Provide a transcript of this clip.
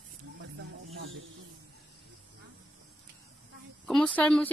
Kumusta mo si